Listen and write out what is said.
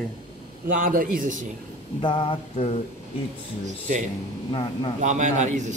拉的一字形。拉的一字形，那拉麦纳的一字。